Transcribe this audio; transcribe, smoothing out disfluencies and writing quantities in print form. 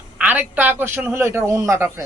আরেকটা আকর্ষণ হলো এটার ওড়নাটা ফ্রেন্ডস।